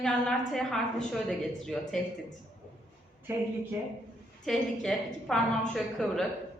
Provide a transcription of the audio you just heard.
Engeller T harfini şöyle de getiriyor. Tehdit. Tehlike. Tehlike. İki parmağım şöyle kıvrık.